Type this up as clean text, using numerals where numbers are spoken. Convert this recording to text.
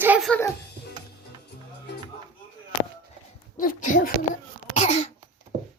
Telefonu. Dur telefonu.